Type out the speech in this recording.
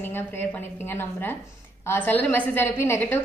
நீங்கள் ப்ரேயர் பண்ணியிருப்பீங்கன்னு நம்புகிறேன். சிலர் மெசேஜ் அனுப்பி நெகட்டிவ்.